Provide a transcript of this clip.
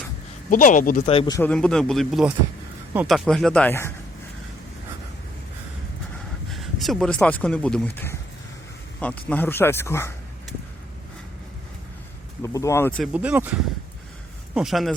Будова буде, так якби ще один будинок будуть будувати. Ну, так виглядає. Всю Бориславську не будемо йти. А тут на Грушевську добудували цей будинок. Ну, ще не